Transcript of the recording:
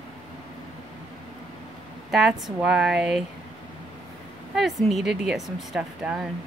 That's why I just needed to get some stuff done.